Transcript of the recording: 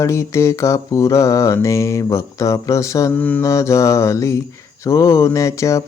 ते कापुराने भक्ता प्रसन्न झाली. सोन्याच्या.